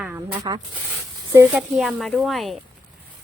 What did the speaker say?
นะคะ ซื้อกระเทียมมาด้วย